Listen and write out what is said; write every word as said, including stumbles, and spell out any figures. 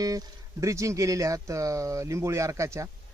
Drenching केलेल्या आहेत अ, लिंबोळी अर्काच्या.